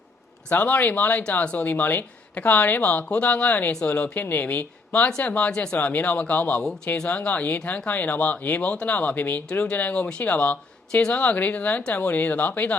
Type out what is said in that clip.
ကစားသမားတွေမားလိုက်တာဆိုဒီမှာလေတခါတည်းမှာခိုးသား900နေဆိုလို့ဖြစ်နေပြီးမှားချက်မှားချက်ဆိုတာမြင်တော့မကောင်းပါဘူး။ခြေစွမ်းကရေထမ်းခိုင်းရင်တော့မှရေပုံးတနာပါဖြစ်ပြီးတူတူတန်တန်ကိုမရှိတာပါ။ခြေစွမ်းကဂရီတန်းတန်ဖို့နေနေတာပိတ်တာ။